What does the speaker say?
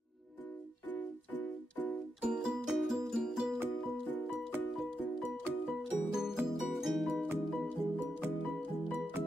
(no speech)